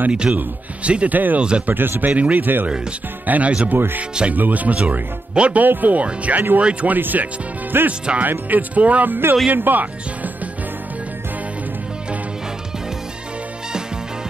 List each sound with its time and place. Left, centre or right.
0.1 s speech: centre
3.7 s speech: right
7.0 s speech: right
8.2 s speech: right